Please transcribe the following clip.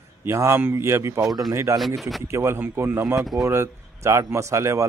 यहाँ हम ये अभी पाउडर नहीं डालेंगे क्योंकि केवल हमको नमक और चाट मसाले वाला।